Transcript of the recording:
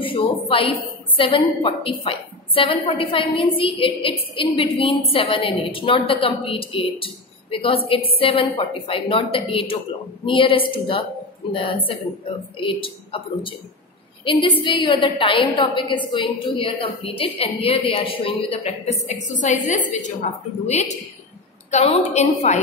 Show 5, 7:45. 7:45 means it's in between 7 and 8, not the complete 8, because it's 7:45, not the 8 o'clock, nearest to the 7, 8 approaching. In this way, your the time topic is going to here completed, and here they are showing you the practice exercises which you have to do it. Count in 5.